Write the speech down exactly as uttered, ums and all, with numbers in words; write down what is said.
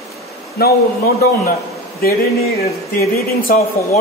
Now note down the reading, the readings of